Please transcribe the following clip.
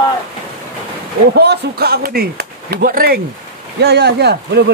Oh, suka aku nih. Dibuat ring. Ya, ya, ya. Boleh, boleh.